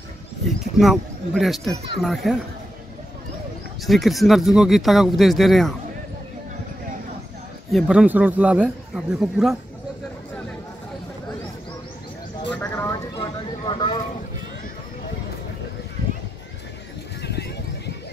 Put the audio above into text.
ये कितना बढ़िया स्टेप बना रखा है। श्री कृष्ण अर्जुन को गीता का उपदेश दे रहे हैं। ये ब्रह्म सरोवर तालाब है, आप देखो पूरा।